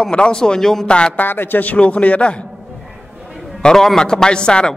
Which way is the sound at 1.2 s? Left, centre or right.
Left.